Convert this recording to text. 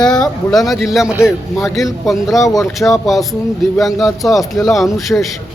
बुलढाणा जिल्ह्यामध्ये मागील 15 वर्षापासून दिव्यांगाचा असलेला अनुशेष.